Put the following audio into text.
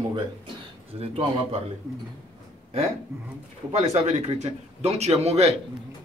Mauvais. C'est de toi on va parler. Hein? Il ne faut pas laisser avec les chrétiens. Donc tu es mauvais.